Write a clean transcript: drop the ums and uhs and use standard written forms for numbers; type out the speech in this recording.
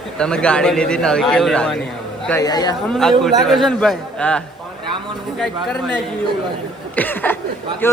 તમે ગાડી લીધી નવી, કેવું લાગે? કઈ આયા? અમને એવું લાગે છે ને ભાઈ, હા. કંઈક કરી નાખ્યું એવું લાગે. કેવું?